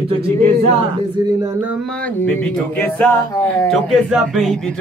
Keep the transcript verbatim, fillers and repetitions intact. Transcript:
Tokigeza. Zirina n'amaanyi. Baby, togeza, togeza, baby.